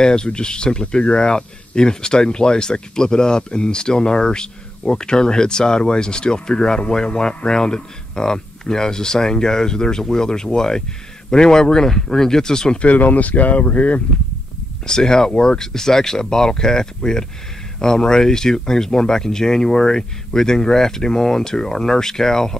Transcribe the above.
Calves would just simply figure out, even if it stayed in place, they could flip it up and still nurse, or could turn their head sideways and still figure out a way around it. You know, as the saying goes, there's a will, there's a way. But anyway, we're gonna get this one fitted on this guy over here, see how it works. This is actually a bottle calf we had raised. I think he was born back in January. We then grafted him on to our nurse cow.